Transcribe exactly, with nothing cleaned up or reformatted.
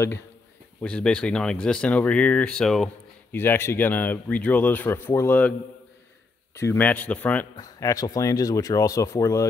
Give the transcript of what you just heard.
Which is basically non-existent over here. So he's actually gonna re-drill those for a four lug to match the front axle flanges, which are also four lug.